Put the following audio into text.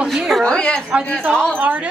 Here. Oh, yes. Are these all artists?